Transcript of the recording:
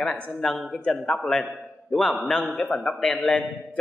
Các bạn sẽ nâng cái chân tóc lên, đúng không? Nâng cái phần tóc đen lên.